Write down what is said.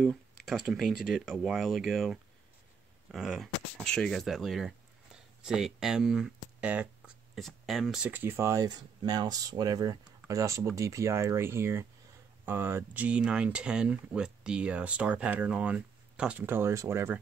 Custom painted it a while ago. I'll show you guys that later. It's a M65 mouse, whatever. Adjustable DPI right here. G910 with the star pattern on. Custom colors, whatever.